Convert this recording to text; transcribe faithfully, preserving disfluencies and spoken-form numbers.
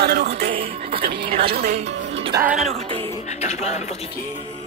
Bananes au goûter, pour terminer ma journée. Deux bananes au goûter, car je dois me fortifier.